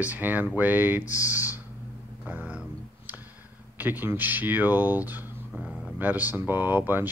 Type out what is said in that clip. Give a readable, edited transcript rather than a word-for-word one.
Hand weights, kicking shield, medicine ball, bungee.